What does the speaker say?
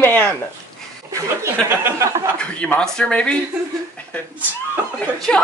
Man. Cookie Monster, maybe?